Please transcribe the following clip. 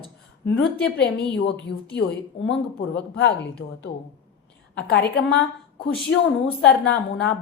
નૃત્ય પ્રેમી યુવક યુવતીઓએ ઉમંગપૂર્વક ભાગ લીધો હતો. આ કાર્યક્રમમાં ખુશીઓનું સરનામુંના.